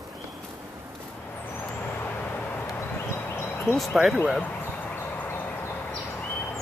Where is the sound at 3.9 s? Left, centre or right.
Centre.